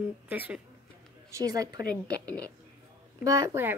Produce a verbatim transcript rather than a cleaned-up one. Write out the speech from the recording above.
This one. She's like put a dent in it. But whatever.